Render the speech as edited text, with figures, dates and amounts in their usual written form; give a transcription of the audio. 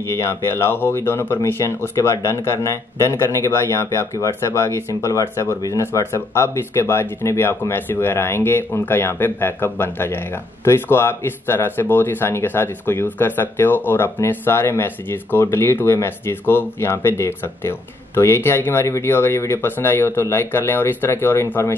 ये यहाँ पे अलाउ होगी दोनों परमिशन। उसके बाद डन करना है। डन करने के बाद यहाँ पे आपकी व्हाट्सएप आ गई, सिंपल व्हाट्सएप और बिजनेस व्हाट्सएप। अब इसके बाद जितने भी आपको मैसेज वगैरह आएंगे उनका यहाँ पे बैकअप बनता जाएगा। तो इसको आप इस तरह से बहुत ही आसानी के साथ इसको यूज कर सकते हो और अपने सारे मैसेजेस को, डिलीट हुए मैसेजेस को यहाँ पे देख सकते हो। तो यही थी आज की हमारी वीडियो। अगर ये वीडियो पसंद आई हो तो लाइक कर लें और इस तरह की और इन्फॉर्मेशन।